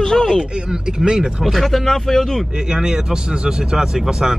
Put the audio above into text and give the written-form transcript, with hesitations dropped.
Zo? Ik meen het gewoon. Wat gaat de naam van jou doen? Ja, nee, het was in zo'n situatie. Ik was aan het